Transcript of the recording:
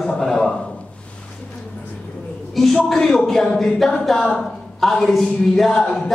Para abajo. Y yo creo que ante tanta agresividad y